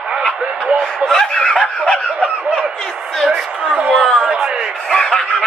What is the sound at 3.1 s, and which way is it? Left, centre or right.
Speech, centre.